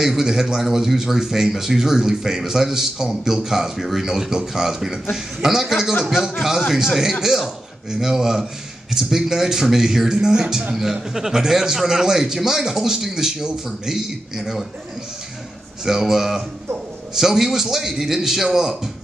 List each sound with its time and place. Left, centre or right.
0.0 s a man's voice: centre
15.8 s a man's voice: centre